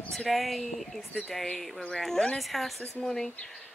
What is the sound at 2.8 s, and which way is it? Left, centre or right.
Speech, centre.